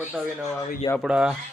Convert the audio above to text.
પતાવીને આવી ગયા આપણા.